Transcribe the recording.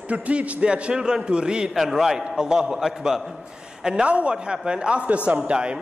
To teach their children to read and write. Allahu Akbar. And now what happened after some time,